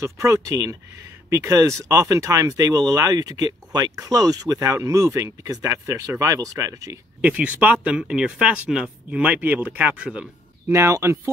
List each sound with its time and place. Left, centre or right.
0.0 s speech: right
4.6 s speech: right
7.2 s speech: centre
10.7 s speech: right